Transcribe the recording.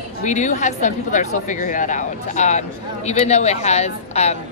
We do have some people that are still figuring that out. Even though it has